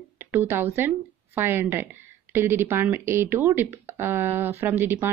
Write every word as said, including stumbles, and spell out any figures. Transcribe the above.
two thousand five hundred till the department A to from the department.